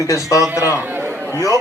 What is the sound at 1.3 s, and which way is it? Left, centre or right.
Speech, left.